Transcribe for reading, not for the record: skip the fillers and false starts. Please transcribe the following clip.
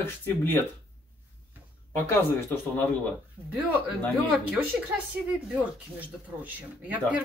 Штиблет. Показывай то, что нарыла. Берки, очень красивые берки, между прочим. Я